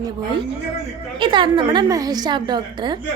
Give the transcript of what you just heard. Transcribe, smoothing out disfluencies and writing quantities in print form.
പോയി. ഇതാണ് നമ്മുടെ മെഹഷാബ് ഡോക്ടർ.